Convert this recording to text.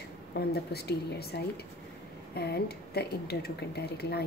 on the posterior side and the intertrochanteric line.